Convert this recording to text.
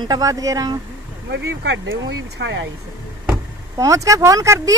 घंटा बाद गिरांगा। मैं भी काट दूँ, ये छाया आई से। पहुंच के फोन कर दियो।